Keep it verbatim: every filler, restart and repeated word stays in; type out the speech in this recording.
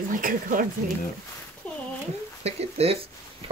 Like a gardening. Yeah. Okay. Look at this.